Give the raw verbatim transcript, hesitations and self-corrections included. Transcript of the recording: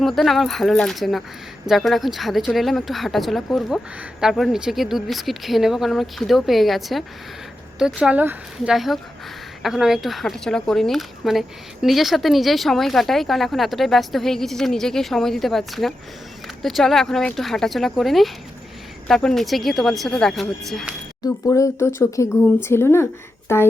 মধ্যে না আমার ভালো লাগছে না, যার কারণে এখন ছাদে চলে এলাম, একটু হাঁটাচলা করব, তারপর নিচে গিয়ে দুধ বিস্কিট খেয়ে নেবো, কারণ আমার খিদেও পেয়ে গেছে। তো চলো যাই হোক, এখন আমি একটু হাঁটাচলা করে নিই, মানে নিজের সাথে নিজেই সময় কাটাই, কারণ এখন এতটাই ব্যস্ত হয়ে গেছি যে নিজেকে সময় দিতে পারছি না। তো চলো এখন আমি একটু হাঁটাচলা করে নিই, তারপর নিচে গিয়ে তোমাদের সাথে দেখা হচ্ছে। দুপুরেও তো চোখে ঘুম ছিল না, তাই।